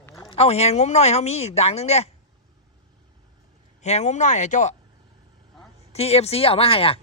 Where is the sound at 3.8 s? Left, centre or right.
Centre.